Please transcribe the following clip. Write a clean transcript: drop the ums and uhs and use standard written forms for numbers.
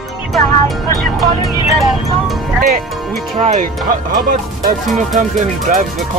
Behind, because she's following you. Hey, we try. How about Tino comes and drives the car?